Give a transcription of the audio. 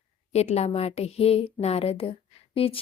એટલા માટે હે નારદ,